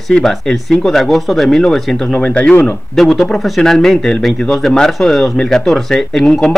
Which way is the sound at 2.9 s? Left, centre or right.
Centre.